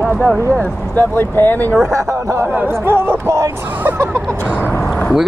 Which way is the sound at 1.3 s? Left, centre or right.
Left.